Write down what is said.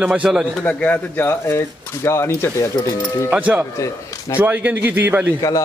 ماشاءاللہ جی۔ ددھ لگا تے جا نہیں چٹیا جھوٹی نے، ٹھیک۔ اچھا، چوائی کنج کیتی پہلی؟ ٹیکا۔